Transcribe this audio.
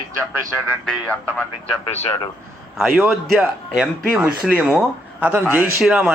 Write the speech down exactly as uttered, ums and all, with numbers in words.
చంపేశాడండి, ఎంతమందిని చంపేశాడు. Ayodhya MP Muslim, అతను జై శ్రీరామ్.